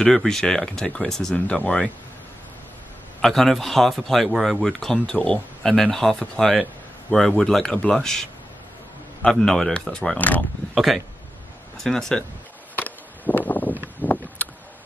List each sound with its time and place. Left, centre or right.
0.0 s a man's voice: centre
3.2 s a man's voice: centre
4.9 s a man's voice: centre
10.1 s speech: centre
10.7 s speech: centre
12.7 s a sound: left